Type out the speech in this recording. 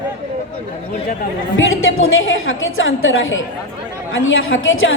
बीड ते पुणे हे हाकेचं अंतर आहे आणि या हाकेच्या.